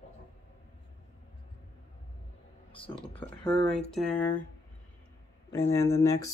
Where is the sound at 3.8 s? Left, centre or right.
Centre.